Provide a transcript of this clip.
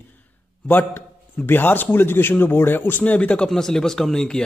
But Bihar school education जो board है उसने अभी तक अपना सिलेबस कम नहीं किया।